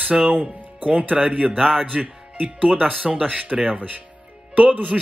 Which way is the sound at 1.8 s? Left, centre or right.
Right.